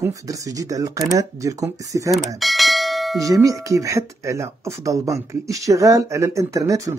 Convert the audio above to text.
في درس جديد على القناة ديالكم استفهام عام. الجميع كيبحث على أفضل بنك للاشتغال على الإنترنت في.